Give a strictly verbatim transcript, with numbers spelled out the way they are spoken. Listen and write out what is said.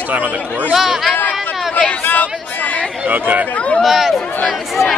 Time on the course? Well, I ran a race over the summer. Okay. But since then, this is my